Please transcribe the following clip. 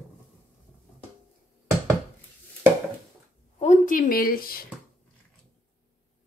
Und die Milch.